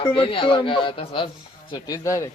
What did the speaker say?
तसा सुट्टीच डायरेक्ट.